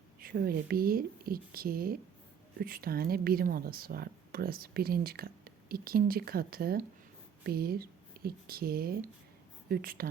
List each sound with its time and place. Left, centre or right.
0.2 s speech: right